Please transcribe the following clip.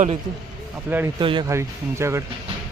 इथे आपल्याकडे इथं खाली तुमच्याकडे.